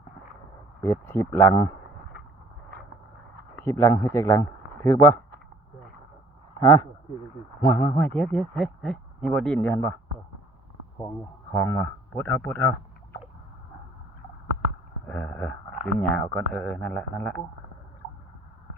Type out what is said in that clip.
เบ็ด 10 หลัง 10 หลังคือจักหลัง ถืกบ่ ฮะ ห้วย ห้วย ห้วย เดี๋ยว เดี๋ยว เฮ้ย เฮ้ย นี่บ่ดิ้นอยู่หั่นบ่ ของบ่ ของบ่ ปลดเอา ปลดเอา เออ เออ ดึงหญ้าออกก่อน เออ เออ นั่นละ นั่นละ